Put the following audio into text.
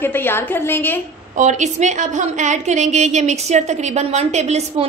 के तैयार कर लेंगे। और इसमें अब हम ऐड करेंगे ये मिक्सचर तकरीबन 1 टेबल स्पून।